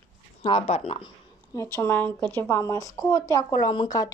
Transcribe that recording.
Habar n-am. Aici mai am câteva mascote, acolo am mâncat.